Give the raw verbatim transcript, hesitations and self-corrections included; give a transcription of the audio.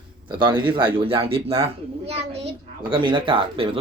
แต่ตอนนี้ที่ใส่อยู่เป็นยาง drift นะ ยาง drift แล้วก็มีหน้ากากเปลี่ยนเป็น